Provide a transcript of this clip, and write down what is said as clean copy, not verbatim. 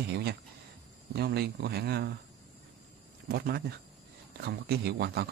Hiệu nha. Nhóm ly của hãng Boschmart nha, không có ký hiệu, hoàn toàn.